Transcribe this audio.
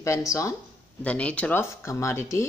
Depends on the nature of commodity.